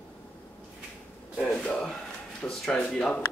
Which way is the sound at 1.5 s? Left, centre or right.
Centre.